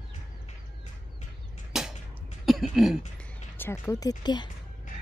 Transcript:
Chả cứ tiết tiết.